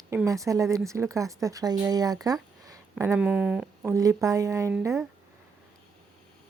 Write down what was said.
ఈ మసాలా దినుసులు కాస్త ఫ్రై అయ్యాక మనము ఉల్లిపాయ అండ్.